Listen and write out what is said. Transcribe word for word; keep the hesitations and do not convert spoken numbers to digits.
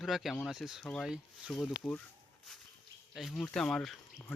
বন্ধুরা, কেমন আছে সবাই? শুভ দুপুর। এই মুহূর্তে আমার।